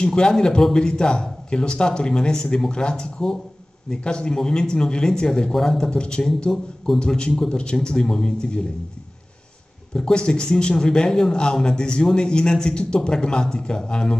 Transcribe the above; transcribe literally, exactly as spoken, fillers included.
Cinque anni la probabilità che lo Stato rimanesse democratico nel caso di movimenti non violenti era del quaranta per cento contro il cinque per cento dei movimenti violenti. Per questo Extinction Rebellion ha un'adesione innanzitutto pragmatica alla non